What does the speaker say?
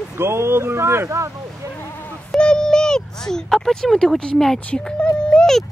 Go all the way over there. А почему ты хочешь мячик?